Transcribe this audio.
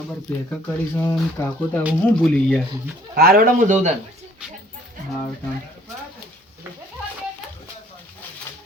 બરાબર પેક કરીશ અને કાકો તો હવે હું ભૂલી ગયા છે. હારું હેડો, હું જઉં તાન. હા તાણ.